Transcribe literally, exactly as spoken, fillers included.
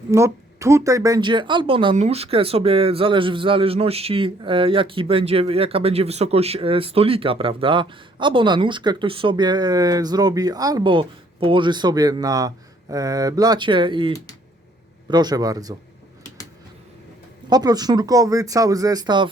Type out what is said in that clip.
No tutaj będzie albo na nóżkę sobie, zależy w zależności e, jaki będzie, jaka będzie wysokość e, stolika, prawda? Albo na nóżkę ktoś sobie e, zrobi, albo położy sobie na e, blacie i proszę bardzo. Oplot sznurkowy, cały zestaw.